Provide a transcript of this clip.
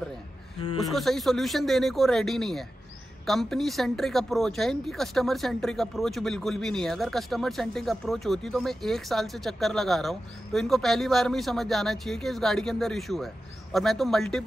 रहे हैं, उसको सही सोल्यूशन देने को रेडी नहीं है। Company centric approach है इनकी, customer centric approach बिल्कुल भी नहीं है। अगर customer centric approach होती तो मैं एक साल से चक्कर लगा रहा हूँ, तो इनको पहली बार में ही समझ जाना चाहिए कि इस गाड़ी के अंदर इशू है। और मैं तो मल्टीपल